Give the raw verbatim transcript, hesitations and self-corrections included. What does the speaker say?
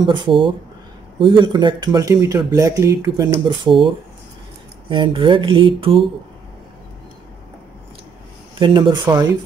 Number four, we will connect multimeter black lead to pin number four and red lead to pin number five.